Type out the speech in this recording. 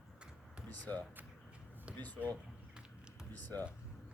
Bir sağ. Bir sol. Bir sağ.